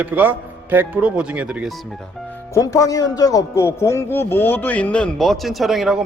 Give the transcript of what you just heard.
대표가 100% 보증해드리겠습니다. 곰팡이 흔적 없고 공구 모두 있는 멋진 차량이라고.